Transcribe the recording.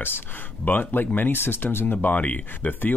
But like many systems in the body, the